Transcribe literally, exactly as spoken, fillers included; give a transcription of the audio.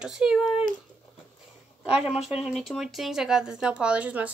See you guys. Guys, I almost finished. I need two more things. I got this nail polish. It's my.